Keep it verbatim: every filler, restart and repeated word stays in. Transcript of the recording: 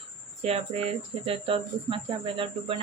જે આપણે છે તે તરબૂચમાંથી આપણે લડ્ડુ બનાવ.